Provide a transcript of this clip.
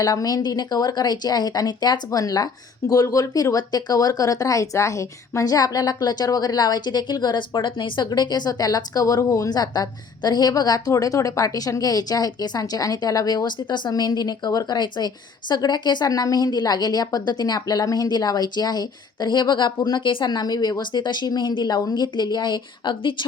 मेहंदीने cover करायची आहेत आणि त्याच बनला गोल गोल फिरवत ते कवर करत राहायचं आहे. म्हणजे आपल्याला क्लचर वगैरे लावायची देखील गरज पडत नाही, सगळे केस त्यालाच कवर होऊन जातात. तर हे बघा, थोडे थोडे पार्टिशन घ्यायचे आहेत केसांचे आणि त्याला व्यवस्थित असं मेहंदीने कवर करायचं आहे. सगळ्या केसांना मेहंदी लागेल या पद्धतीने आपल्याला मेहंदी लावायची आहे. तर हे बघा, पूर्ण केसांना मी व्यवस्थित अशी मेहंदी लावून घेतलेली आहे. अगदी छान.